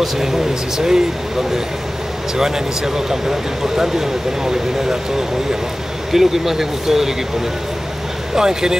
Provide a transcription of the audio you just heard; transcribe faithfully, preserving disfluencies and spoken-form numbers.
En el dieciséis, donde se van a iniciar dos campeonatos importantes y donde tenemos que tener a todos muy bien, ¿no? ¿Qué es lo que más le gustó del equipo, Neto? No, en general.